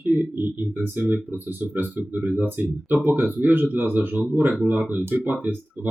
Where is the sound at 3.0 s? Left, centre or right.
Right.